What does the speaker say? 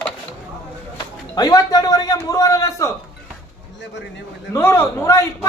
52.5ಗೆ 3.5 less. 100, 120.